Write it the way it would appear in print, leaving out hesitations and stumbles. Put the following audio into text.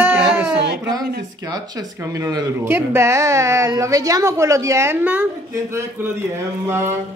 Preme sopra, si schiaccia e si camminano le ruote. Che bello! Vediamo quello di Emma. E dentro è quello di Emma.